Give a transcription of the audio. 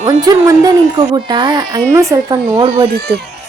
ಒಂಚೂರು ಮುಂದೆ ನಿಂತ್ಕೊಬಿಟ್ಟ, ಇನ್ನೂ ಸ್ವಲ್ಪ ನೋಡ್ಬೋದಿತ್ತು.